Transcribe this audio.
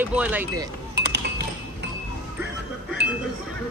Boy like that.